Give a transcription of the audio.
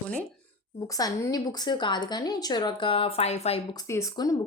Books అన్ని books కాదు కానీ చెరొక 5 5 బుక్స్ తీసుకుని.